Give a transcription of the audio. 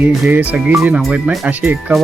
हे सगळी जी नावं आहेत ना, अशी 51.